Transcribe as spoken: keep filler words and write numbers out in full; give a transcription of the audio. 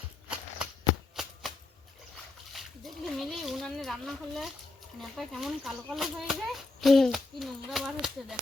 দেখলি মিলি, উনানে রান্না করলে নেতা কেমন কালো কালো হয়ে যায়, কি নোংরা বার হচ্ছে দেখ।